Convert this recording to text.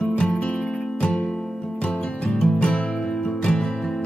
(no speech)